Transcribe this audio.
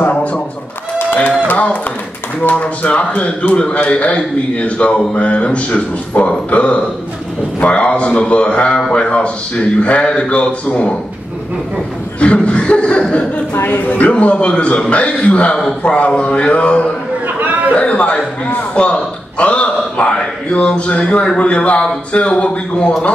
Time, one time, one time. And counting, you know what I'm saying? I couldn't do them AA meetings though, man. Them shits was fucked up. Like, I was in the little halfway house and shit. You had to go to them. Them motherfuckers will make you have a problem, yo. They life be fucked up, like, you know what I'm saying? You ain't really allowed to tell what be going on.